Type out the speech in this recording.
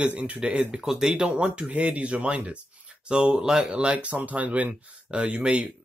Into their ears because they don't want to hear these reminders. So like sometimes when you may